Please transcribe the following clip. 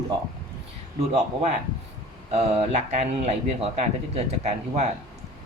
ดออก ดูดออกเพราะว่า หลักการไหลเวียนของอากาศก็จะเกิดจากการที่ว่า